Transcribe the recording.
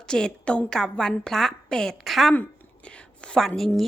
7 ตรงกับวันพระ8ค่ำ ฝันอย่างนี้